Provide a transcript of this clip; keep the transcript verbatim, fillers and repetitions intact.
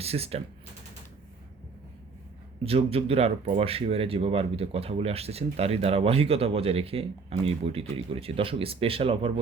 System. যুগ যুগ ধরে আরব প্রবাসী ভাইরা যেভাবে আরবিতে কথা বলে আসতেছেন, তারই ধারাবাহিকতা বজায় রেখে আমি এই বইটি তৈরি করেছি। দর্শক, স্পেশাল অফার।